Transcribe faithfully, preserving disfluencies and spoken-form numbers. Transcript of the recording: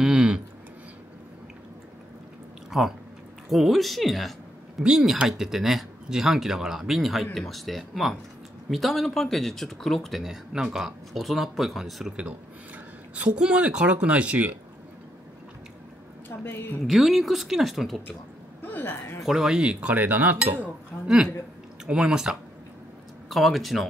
うん。あ、これ美味しいね。瓶に入っててね、自販機だから瓶に入ってまして、うん、まあ見た目のパッケージちょっと黒くてね、なんか大人っぽい感じするけど、そこまで辛くないし、食べいい。牛肉好きな人にとってはそうだね、これはいいカレーだなと、うん、思いました。川口の。